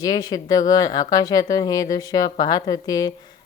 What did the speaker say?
जे सिद्धगण आकाशातून हे दृश्य पाहत होते.